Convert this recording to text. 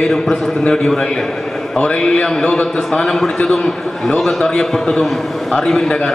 പേരും പ്രശസ്തി നേടിയവരല്ലേ? അവരെല്ലാം ലോകത്ത് സ്ഥാനം പിടിച്ചതും ലോകത്തറിയപ്പെട്ടതും അറിവിന്റെ.